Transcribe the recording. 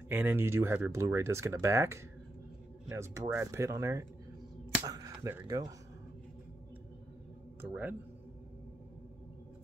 And then you do have your Blu-ray disc in the back. It has Brad Pitt on there. There you go. The red.